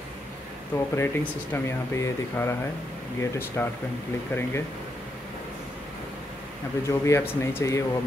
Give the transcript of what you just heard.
तो operating system यहाँ पे ये दिखा रहा है। गेट स्टार्ट पे हम क्लिक करेंगे। यहाँ पे जो भी ऐप्स नहीं चाहिए वो हम।